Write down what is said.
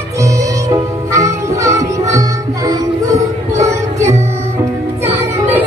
Hari-hari makan rumput je. Jarang.